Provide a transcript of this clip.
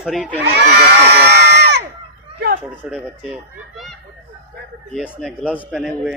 Free training की जाती है। छोटे छोटे बच्चे, ये इसने ग्लव्स पहने हुए।